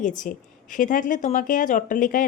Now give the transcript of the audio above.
গেছে, সে থাকলে তোমাকে আজ অট্টালিকায়।